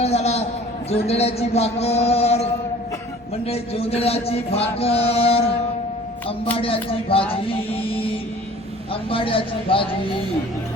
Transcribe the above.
झाला. जोंधळ्याची भाकर मंडळी, जोंधळ्याची भाकर, आंबाड्याची भाजी, आंबाड्याची भाजी.